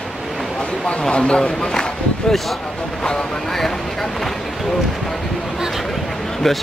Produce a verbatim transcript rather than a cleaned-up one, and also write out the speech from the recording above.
Kecuali pas Lambat. Memang takut Wes. Atau kedalaman air, ini kan posisi semakin Udah.